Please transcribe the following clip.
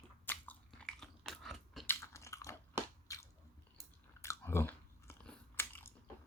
이거.